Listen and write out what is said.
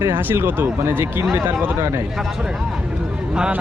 হাসিল কত, মানে যে কিনবে তার কত টাকা নেয়? 700 টাকা। না।